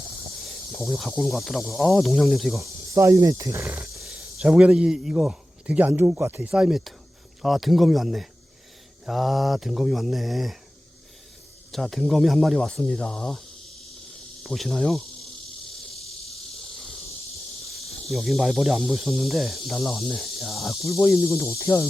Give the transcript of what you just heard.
거기서 갖고 오는 것 같더라고요. 아, 농약 냄새 이거. 싸이매트. 제가 보기에는 이거 되게 안 좋을 것 같아. 이 싸이매트. 아, 등검이 왔네. 야, 등검이 왔네. 자, 등검이 한 마리 왔습니다. 보시나요? 여기 말벌이 안 보였었는데 날라왔네. 야, 꿀벌이 있는 건데 어떻게 알고.